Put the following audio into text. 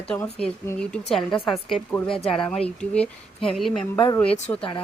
তো আমার ইউটিউব চ্যানেলটা সাবস্ক্রাইব করবে, আর যারা আমার ইউটিউবে ফ্যামিলি মেম্বার রয়েছে তারা।